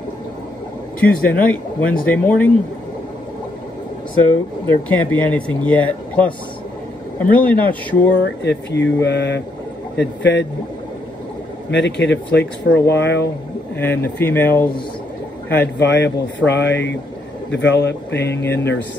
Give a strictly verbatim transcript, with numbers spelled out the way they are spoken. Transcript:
Tuesday night, Wednesday morning. So there can't be anything yet. Plus, I'm really not sure if you uh, had fed medicated flakes for a while and the females had viable fry developing in their